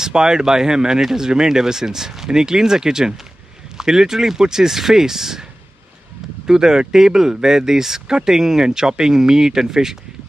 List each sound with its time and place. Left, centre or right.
0.0 s speech: right